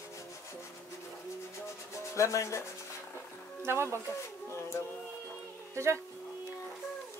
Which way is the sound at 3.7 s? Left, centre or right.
Right.